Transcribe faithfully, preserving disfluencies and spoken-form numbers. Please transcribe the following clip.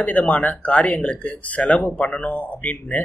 விதமான காரியங்களுக்கு செலவு பண்ணணும் அப்படின்னு.